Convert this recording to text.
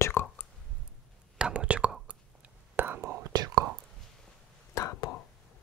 주걱, 나무 주걱, 나무 주걱, 나무.